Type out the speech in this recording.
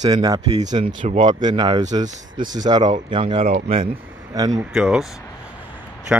Their nappies and to wipe their noses. This is adult, young adult men and girls.